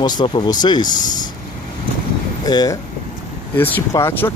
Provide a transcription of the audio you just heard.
Mostrar para vocês é este pátio aqui.